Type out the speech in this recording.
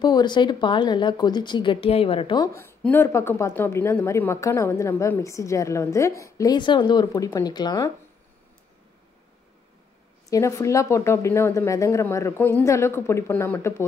இப்போ ஒரு சைடு பால் நல்லா கொதித்து கட்டியாகி வரட்டும். இன்னொரு பக்கம் பார்த்தோம் அப்படின்னா இந்த மாதிரி மக்கானா வந்து நம்ம மிக்சி ஜாரில் வந்து லேசாக வந்து ஒரு பொடி பண்ணிக்கலாம். ஏன்னா ஃபுல்லாக போட்டோம் அப்படின்னா வந்து மிதங்குற மாதிரி இருக்கும். இந்த அளவுக்கு பொடி பண்ணால் மட்டும் போதும்.